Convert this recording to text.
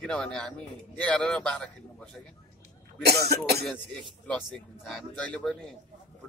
किनभने हामी 11 र 12 खेल्नुपर्छ क्या। वीरगन्जको अडियन्स 1+1 हुन्छ। हामी जहिले पनि।